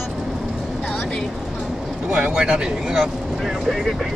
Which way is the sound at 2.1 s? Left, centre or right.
Centre.